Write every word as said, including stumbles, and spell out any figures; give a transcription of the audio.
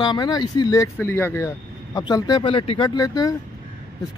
नाम है ना इसी लेक से लिया गया है। अब चलते हैं, पहले टिकट लेते हैं। इसके।